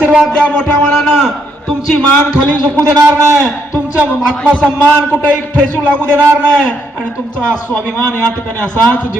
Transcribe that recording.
आशीर्वाद द्या मोठ्या मनानं. तुमची मान खाली झुकू देणार नाही, तुमचं आत्मसन्मान कुठेही ठेसू लागू देणार नाही आणि तुमचा स्वाभिमान या ठिकाणी असाच.